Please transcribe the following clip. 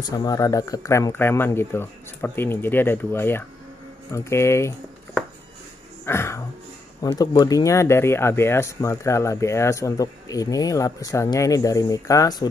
sama rada kekrem-kreman gitu, seperti ini. Jadi ada dua ya. Oke. Untuk bodinya dari ABS, material ABS. Untuk ini lapisannya ini dari mika,